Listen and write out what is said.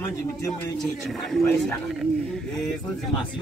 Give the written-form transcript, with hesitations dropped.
Manje mitemo yechechi vaiziyaka kunzi.